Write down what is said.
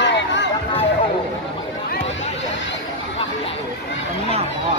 มันหนักอ่ะ